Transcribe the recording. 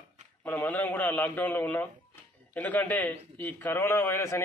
మనం అందరం కూడా లాక్డౌన్లో ఉన్నాం. ఎందుకంటే ఈ కరోనా వైరస్.